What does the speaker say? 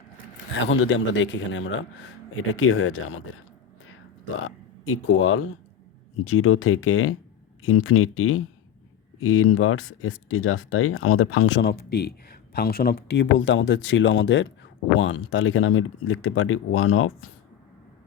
এখন যদি আমরা দেখি, এখানে আমরা এটা কি হয়ে যায় আমাদের? তো ইকুয়াল জিরো থেকে infinity inverse S T just তাই। আমাদের function of t বলতে আমাদের ছিল আমাদের ওয়ান। তাহলে এখানে আমি লিখতে পারি ওয়ান অফ।